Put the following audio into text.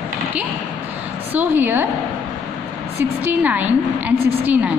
Okay, so here 69 and 69.